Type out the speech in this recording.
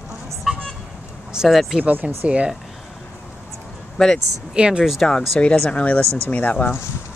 So that people can see it. But it's Andrew's dog, so he doesn't really listen to me that well.